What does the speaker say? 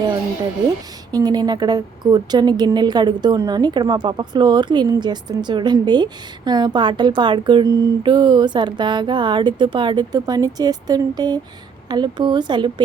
ఉంటుంది. ఇంక నేను అక్కడ కూర్చొని గిన్నెలు కడుగుతూ ఉన్నాను. ఇక్కడ మా పాప ఫ్లోర్ క్లీనింగ్ చేస్తుంది చూడండి. పాటలు పాడుకుంటూ సరదాగా ఆడుతూ పాడుతూ పని చేస్తుంటే అలుపు సలుపు.